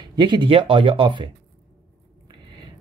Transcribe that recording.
یکی دیگه I off ه.